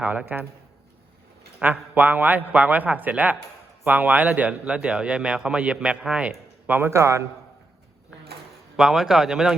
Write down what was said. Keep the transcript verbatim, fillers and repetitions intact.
าวแล้วกัน อ่ะ วางไว้ วางไว้ค่ะ เสร็จแล้ว วางไว้แล้วเดี๋ยวแล้วเดี๋ยวยายแมวเขามาเย็บแม็กให้ วางไว้ก่อน วางไว้ก่อนยังไม่ต้อง